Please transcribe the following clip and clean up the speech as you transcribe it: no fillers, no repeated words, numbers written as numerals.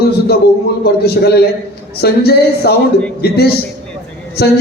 सुद्धा बहुमोल पारितोषिक आलेलं आहे. संजय साऊंड गीतेश संजय.